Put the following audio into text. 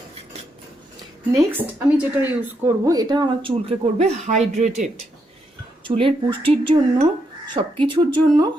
Next আমি যেটা use করব, এটা আমার চুলকে করবে হাইড্রেটেড। চুলের পুষ্টির জন্য, সব কিছুর জন্য।